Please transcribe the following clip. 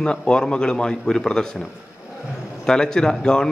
ഓർമ്മകളുമായി ഒരു പ്രദർശനം. തലച്ചിറ ഗവൺമെന്റ്.